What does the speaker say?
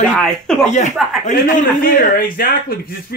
Guy. Yeah. Are you And in the theater, exactly, because it's